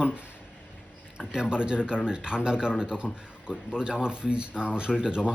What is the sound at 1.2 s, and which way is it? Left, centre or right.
Speech, centre.